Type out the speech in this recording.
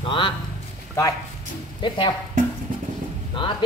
Đó. Rồi tiếp theo. Đó.